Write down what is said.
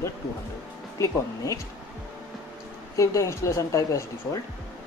200. Click on next. Keep the installation type as default.